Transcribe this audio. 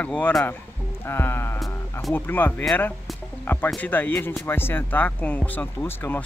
Agora a Rua Primavera. A partir daí a gente vai sentar com o Santos, que é o nosso